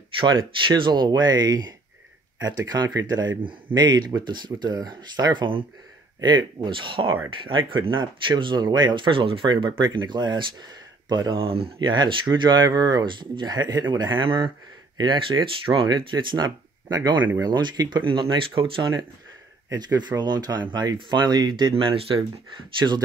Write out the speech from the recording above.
Try to chisel away at the concrete that I made with the styrofoam. It was hard. I could not chisel it away. First of all, I was afraid about breaking the glass. But yeah, I had a screwdriver. I was hitting it with a hammer. It's strong. It's not going anywhere. As long as you keep putting nice coats on it, it's good for a long time. I finally did manage to chisel